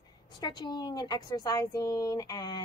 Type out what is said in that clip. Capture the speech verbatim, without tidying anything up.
Stretching and exercising and